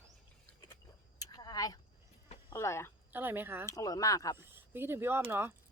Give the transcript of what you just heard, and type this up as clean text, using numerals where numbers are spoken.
อร่อยอ่ะ อร่อยไหมคะ อร่อยมากครับ พี่คิดถึงพี่อ้อมเนาะ